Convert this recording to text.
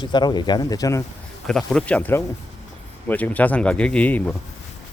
있다라고 얘기하는데 저는 그닥 부럽지 않더라고요. 뭐 지금 자산 가격이 뭐.